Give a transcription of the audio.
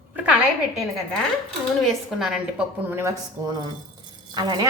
ఇప్పుడు కళాయి పెట్టాను కదా, నూనె వేసుకున్నానండి, పప్పు నూనె ఒక స్పూను. అలానే.